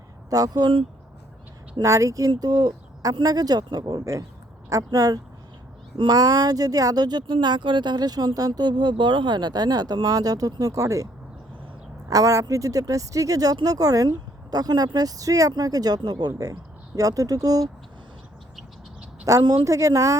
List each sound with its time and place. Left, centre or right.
0.3 s speech: right
1.8 s speech: right
2.4 s speech: right
19.2 s speech: right